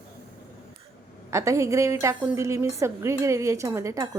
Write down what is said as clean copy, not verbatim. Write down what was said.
आता ही ग्रेव्ही टाकून दिली मी, सगळी ग्रेव्ही याच्यामध्ये टाकून.